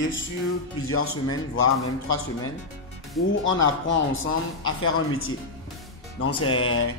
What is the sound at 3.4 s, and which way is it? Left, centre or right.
Speech, left.